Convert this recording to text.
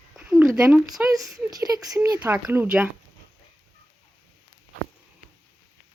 Kurde, no co jest z tym T-Rexem nie tak, ludzie?